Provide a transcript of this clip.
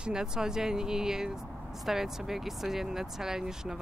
Na co dzień i stawiać sobie jakieś codzienne cele niż nowe.